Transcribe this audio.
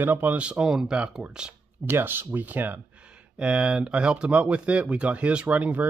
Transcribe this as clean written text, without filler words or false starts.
Up on its own backwards? Yes, we can. And I helped him out with it. We got his running very